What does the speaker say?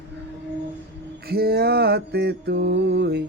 খেয়াতে তুই।